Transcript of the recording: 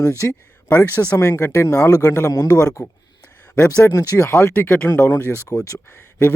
నుంచి పరీక్ష సమయం కంటే 4 గంటల ముందు వరకు వెబ్సైట్ నుంచి హాల్ టికెట్లను డౌన్లోడ్ చేసుకోవచ్చు.